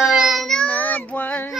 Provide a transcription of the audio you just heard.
Na buwan.